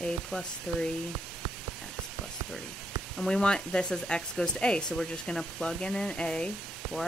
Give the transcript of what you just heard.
A plus 3, x plus 3. And we want this as x goes to a, so we're just going to plug in an a for